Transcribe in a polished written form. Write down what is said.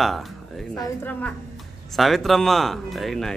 Very nice. Savitramma. Savitramma, very nice.